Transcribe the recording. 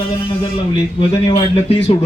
नजर लावली, वजन वाढलं ते सोडून.